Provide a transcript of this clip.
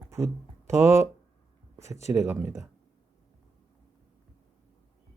부터 색칠해 갑니다.